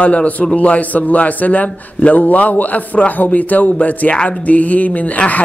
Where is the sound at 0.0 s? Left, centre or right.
Left.